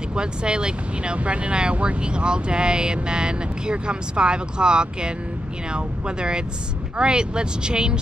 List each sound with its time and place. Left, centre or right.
0.1 s speech: right
1.1 s speech: right